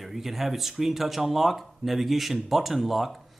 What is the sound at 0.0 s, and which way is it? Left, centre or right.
Speech, centre.